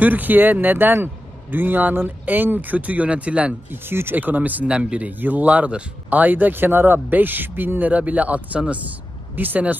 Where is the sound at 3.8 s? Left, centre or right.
Right.